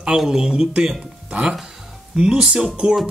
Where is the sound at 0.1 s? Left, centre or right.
Centre.